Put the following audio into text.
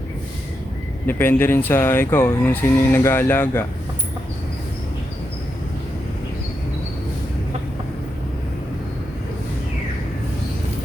Depende rin sa ikaw, kung sino yung nag-aalaga.